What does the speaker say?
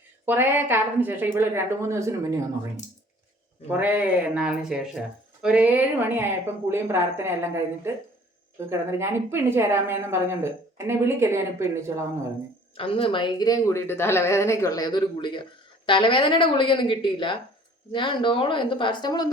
കുറേ കാലത്തിന് ശേഷം ഇവള് 2-3 ദിവസത്തിന് മുന്നേ വന്ന് ഉറങ്ങി. കുറേ നാളിന് ശേഷം ഒരു 7 മണിയായപ്പം കുളിയും പ്രാർത്ഥനയെല്ലാം കഴിഞ്ഞിട്ട് കിടന്നിട്ട് ഞാനിപ്പം എണ്ണിച്ചു തരാമേന്നും പറഞ്ഞിട്ടുണ്ട്. എന്നെ വിളിക്കല്ലേ, ഞാനിപ്പം എണ്ണിച്ചോളാമെന്ന് പറഞ്ഞു. അന്ന് മൈഗ്രെയിൻ കൂടിയിട്ട് തലവേദനയ്ക്കുള്ള ഏതൊരു ഗുളിക, തലവേദനയുടെ ഗുളികയൊന്നും കിട്ടിയില്ല. ഞാൻ ഡോളോ എന്തോ പാരസെറ്റമോൾ.